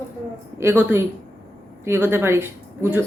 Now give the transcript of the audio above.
এগো তুই, তুই এগোতে পারিস। পুজো।